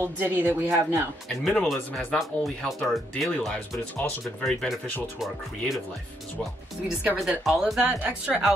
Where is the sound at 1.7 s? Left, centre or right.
Centre.